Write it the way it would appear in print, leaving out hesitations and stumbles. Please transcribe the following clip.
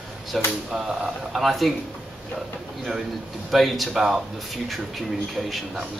So, and I think, in the debate about the future of communication that was